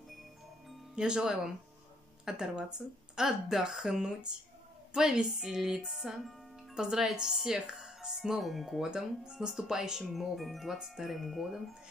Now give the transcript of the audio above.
Я желаю вам оторваться, отдохнуть, повеселиться, поздравить всех с Новым годом, с наступающим новым 22-м годом.